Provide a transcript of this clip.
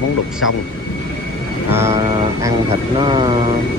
Món đục sông, ăn thịt nó.